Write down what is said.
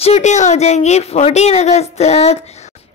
Shooting हो जाएंगी 14 अगस्त तक।